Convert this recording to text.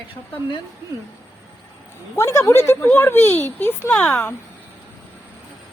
এক সপ্তাহ নেন। কনিকা বুড়ি, তুই পড়বি, পিছলাম।